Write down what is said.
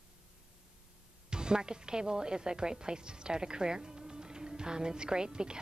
Marcus Cable is a great place to start a career. It's great because